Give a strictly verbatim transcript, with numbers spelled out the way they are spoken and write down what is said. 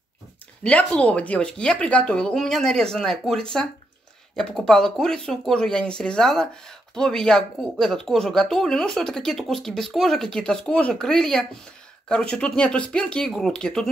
Для плова, девочки, я приготовила. У меня нарезанная курица. Я покупала курицу, кожу я не срезала. В плове я этот кожу готовлю. Ну, что-то, какие-то куски без кожи, какие-то с кожи, крылья. Короче, тут нету спинки и грудки. Тут